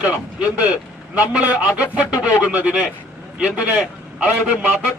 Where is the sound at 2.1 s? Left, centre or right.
Left.